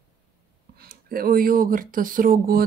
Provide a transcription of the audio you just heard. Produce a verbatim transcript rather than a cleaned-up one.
У йогурта срок.